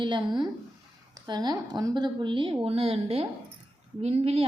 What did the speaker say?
நீளமும் பாருங்க 9.12. விண்வெளி.